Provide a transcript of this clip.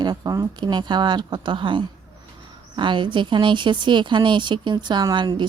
এরকম কিনে খাওয়া আর কত হয়। আর যেখানে এসেছি এখানে এসে কিন্তু আমার।